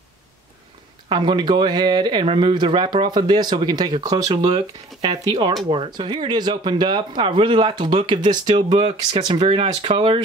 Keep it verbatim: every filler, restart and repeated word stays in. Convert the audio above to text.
I'm going to go ahead and remove the wrapper off of this so we can take a closer look at the artwork. So here it is opened up. I really like the look of this steelbook. It's got some very nice colors.